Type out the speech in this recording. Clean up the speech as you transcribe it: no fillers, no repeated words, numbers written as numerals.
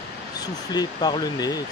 Souffler par le nez.